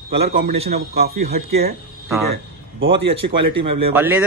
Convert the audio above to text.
Colour combination है वो काफी हटके है, ठीक है, बहुत ही अच्छी क्वालिटी में अवेलेबल। और लेदर।